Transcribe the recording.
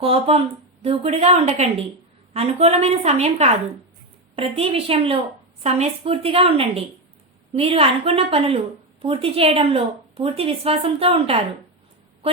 కోపం, దూకుడుగా ఉండకండి. అనుకూలమైన సమయం కాదు. ప్రతి విషయంలో సమయస్ఫూర్తిగా ఉండండి. మీరు అనుకున్న పనులు పూర్తి చేయడంలో పూర్తి విశ్వాసంతో ఉంటారు.